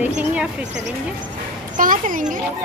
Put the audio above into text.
देखेंगे और फिर चलेंगे। कहाँ चलेंगे?